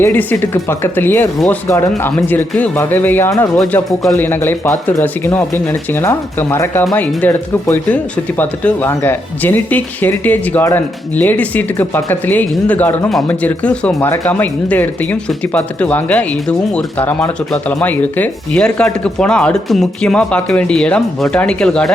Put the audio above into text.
Ladies சீட்டுக்கு பக்கத்துலேயே rose garden அமைஞ்சிருக்கு. வகை வகையான ரோஜா பூக்கள் இனங்களை பார்த்து ரசிக்கணும் அப்படின்னு நினைச்சீங்கன்னா மறக்காம இந்த இடத்துக்கு போயிட்டு சுற்றி பார்த்துட்டு வாங்க. Genetic heritage garden ladies சீட்டுக்கு பக்கத்துலேயே இந்த கார்டனும் அமைஞ்சிருக்கு. ஸோ மறக்காம இந்த இடத்தையும் சுற்றி பார்த்துட்டு வாங்க. இதுவும் ஒரு தரமான சுற்றுலாத்தலமாக இருக்கு. ஏற்காட்டுக்கு போனால் அடுத்து முக்கியமாக பார்க்க வேண்டிய இடம் பொட்டானிக்கல் கார்டன்.